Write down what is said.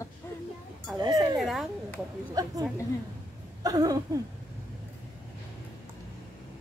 A 12 le dan por 15 quetzales.